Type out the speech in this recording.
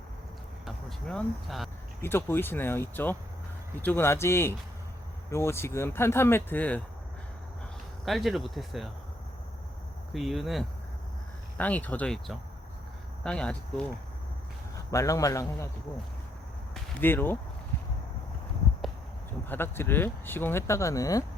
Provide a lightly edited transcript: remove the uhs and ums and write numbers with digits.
자, 보시면 자, 이쪽 보이시나요? 이쪽은 아직 요거 지금 탄탄 매트 깔지를 못했어요. 그 이유는 땅이 젖어 있죠. 땅이 아직도 말랑말랑 해가지고 이대로 지금 바닥질을 시공했다가는.